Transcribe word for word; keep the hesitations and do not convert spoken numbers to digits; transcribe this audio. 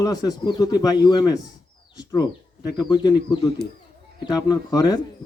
সেচ পদ্ধতি বা ইউএমএস স্ট্রো, এটা একটা বৈজ্ঞানিক পদ্ধতি। এটা আপনার খড়ের।